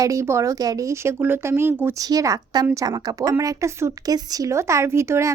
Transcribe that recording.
Carry, বড় carry, সেগুলোতে আমি গুছিয়ে রাখতাম জামা কাপড়। আমার একটা স্যুটকেস ছিল, তার ভিতরে।